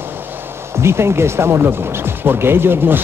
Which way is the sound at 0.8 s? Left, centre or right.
Right.